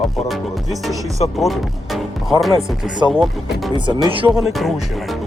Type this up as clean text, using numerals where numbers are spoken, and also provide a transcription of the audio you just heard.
Апаратура. 260 пробіг, гарнесенький салон. Дивіться, нічого не кручено.